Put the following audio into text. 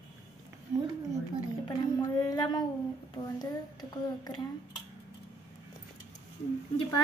இப்போ நான் மொல்லமாக இப்போ வந்து துக்கு வைக்கிறேன். இங்கே.